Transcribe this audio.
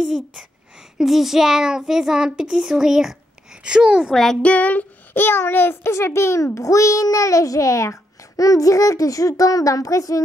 Visite, dit Jeanne en faisant un petit sourire. J'ouvre la gueule et on laisse échapper une bruine légère. On dirait que je tente d'impressionner.